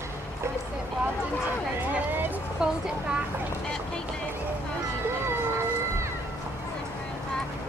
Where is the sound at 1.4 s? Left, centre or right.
Right.